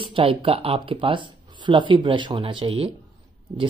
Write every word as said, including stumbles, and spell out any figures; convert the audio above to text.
इस टाइप का आपके पास फ्लफी ब्रश होना चाहिए। जिस।